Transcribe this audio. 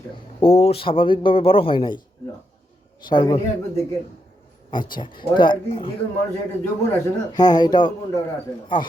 ও স্বাভাবিকভাবে বড় হয় নাই? না। স্বাভাবিক। নিয়ে আসবো দেখেন। আচ্ছা। ওর আর কি যে কোনো মানুষের একটা যৌবন আসে না? হ্যাঁ, যৌবনটা ওর আসে না।